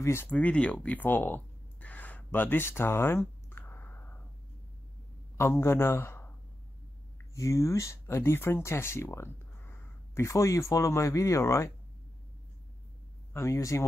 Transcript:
Previous video before, but this time I'm gonna use a different chassis one. Before you follow my video, right? I'm using